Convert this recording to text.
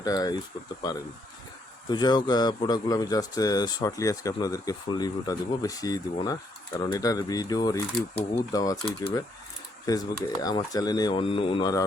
এটা ইউজ করতে পারেন। তো যাই হোক, প্রোডাক্টগুলো আমি জাস্ট শর্টলি আজকে আপনাদেরকে ফুল রিভিউটা দেবো, বেশি দিব না, কারণ এটার ভিডিও রিভিউ বহুত দেওয়া আছে ইউটিউবে, ফেসবুকে, আমার চ্যানেলে, অন্য ওনারা।